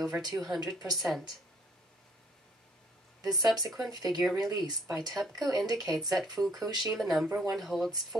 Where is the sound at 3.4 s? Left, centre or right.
Centre.